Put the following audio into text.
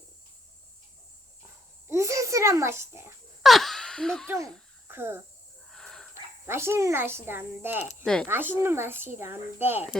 으스스한 맛이 나요. 근데 좀 맛있는 맛이 나는데 네. 맛있는 맛이 나는데.